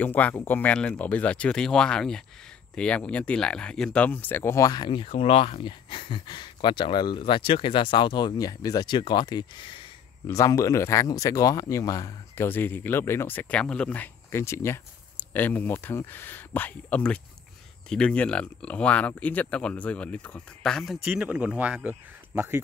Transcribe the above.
Hôm qua cũng comment lên bảo bây giờ chưa thấy hoa đúng không nhỉ? Thì em cũng nhắn tin lại là yên tâm sẽ có hoa đúng không nhỉ? Không lo đúng không nhỉ? Quan trọng là ra trước hay ra sau thôi đúng không nhỉ? Bây giờ chưa có thì dăm bữa nửa tháng cũng sẽ có, nhưng mà kiểu gì thì cái lớp đấy nó cũng sẽ kém hơn lớp này các anh chị nhé. Đây, mùng 1 tháng 7 âm lịch thì đương nhiên là hoa nó ít nhất nó còn rơi vào đến khoảng tháng 8 tháng 9 nó vẫn còn hoa cơ. Mà khi